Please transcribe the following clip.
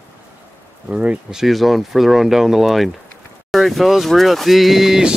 Alright, we'll see you on further on down the line. Alright fellas, we're at the